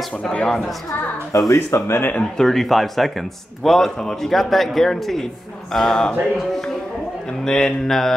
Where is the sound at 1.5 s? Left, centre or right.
Left.